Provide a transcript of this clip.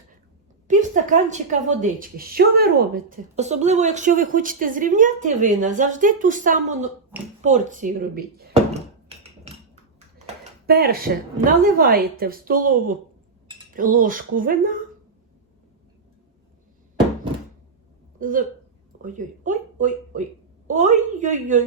Пів стаканчика водички. Що ви робите? Особливо, якщо ви хочете зрівняти вина, завжди ту ж саму порцію робіть. Перше, наливаєте в столову ложку вина. Ой-ой, ой-ой-ой, ой-ой-ой.